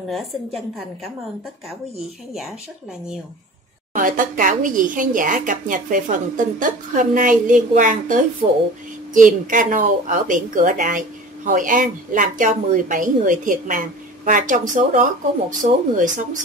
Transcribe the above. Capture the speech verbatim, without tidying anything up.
Nữa xin chân thành cảm ơn tất cả quý vị khán giả rất là nhiều. Mời tất cả quý vị khán giả cập nhật về phần tin tức hôm nay liên quan tới vụ chìm cano ở biển Cửa Đại, Hội An làm cho mười bảy người thiệt mạng và trong số đó có một số người sống.